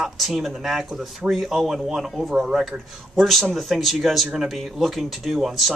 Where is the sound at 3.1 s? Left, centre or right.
Centre.